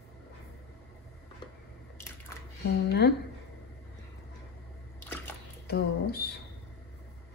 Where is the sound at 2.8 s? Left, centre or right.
Left.